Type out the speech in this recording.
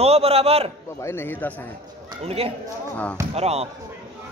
9 बराबर। भाई नहीं 10 हैं उनके। हाँ अरे हाँ।